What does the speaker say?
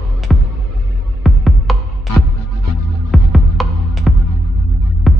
(no speech)